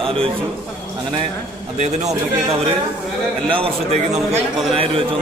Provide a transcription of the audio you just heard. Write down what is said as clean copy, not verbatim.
ആലോചിച്ചു. അങ്ങനെ അദ്ദേഹത്തിന്റെ ഓർമ്മയ്ക്കായിട്ട് അവർ എല്ലാ വർഷത്തേക്കും നമുക്ക് 10,000 രൂപ വെച്ച്.